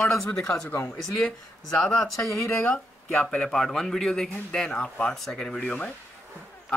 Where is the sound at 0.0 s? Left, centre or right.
Centre.